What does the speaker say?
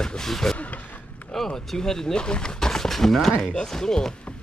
Oh, a two-headed nickel. Nice. That's cool.